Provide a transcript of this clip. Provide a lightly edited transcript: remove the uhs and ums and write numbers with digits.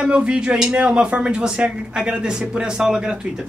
Meu vídeo aí, né, é uma forma de você agradecer por essa aula gratuita.